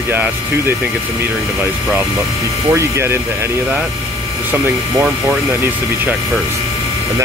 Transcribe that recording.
Gas. Two, they think it's a metering device problem. But before you get into any of that, there's something more important that needs to be checked first. And